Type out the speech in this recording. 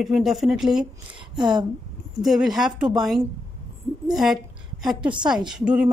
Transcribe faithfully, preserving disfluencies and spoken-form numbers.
Between definitely uh, they will have to bind at active site. Do remember.